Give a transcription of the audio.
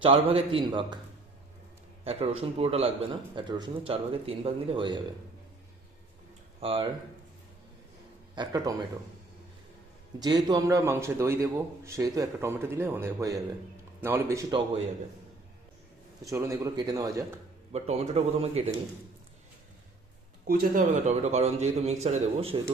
4 ভাগের 3 ভাগ, একটা রসুন পুরোটা লাগবে না, একটা রসুনের 4 ভাগের 3 ভাগ নিলে হয়ে যাবে। আর একটা টমেটো, যেহেতু আমরা মাংসে দই দেবো সেহেতু একটা টমেটো দিলে আমাদের হয়ে যাবে, নাহলে বেশি টক হয়ে যাবে। তো চলুন এগুলো কেটে নেওয়া যাক। বা টমেটোটা প্রথমে কেটে নিই, কুচাতে হবে না টমেটো, কারণ যেহেতু মিক্সারে দেবো সেহেতু।